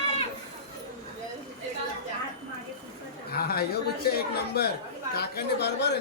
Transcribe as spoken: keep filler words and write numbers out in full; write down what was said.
हा हा, यो गुच्छ एक नंबर. काकांनी बरोबर.